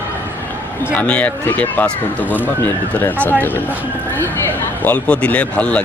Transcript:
আমি 1 থেকে 5 পর্যন্ত বলবো, আপনি এর ভিতরে অ্যান্সার দেবেন। অল্প দিলে ভাল লাগে।